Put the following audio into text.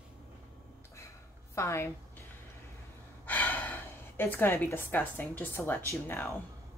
Fine. It's gonna be disgusting, just to let you know.